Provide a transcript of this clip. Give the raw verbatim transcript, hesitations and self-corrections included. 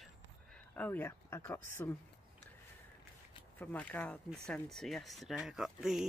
Oh yeah, I got some from my garden centre yesterday. I got these.